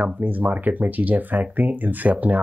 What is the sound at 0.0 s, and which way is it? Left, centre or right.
Speech, right.